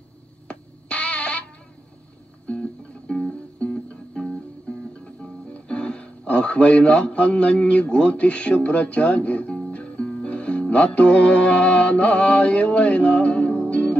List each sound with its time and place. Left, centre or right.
0.5 s music: left
2.4 s music: left
5.5 s speech: left
9.7 s music: left